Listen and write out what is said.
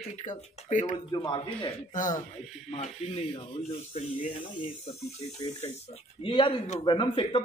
पीठ का पेट वो जो मार्किंग है। हाँ। मार्किंग नहीं राहुल, जो उसका ये है ना, ये इसका पीछे पेट का हिस्सा। ये यार वेनम फेंकता।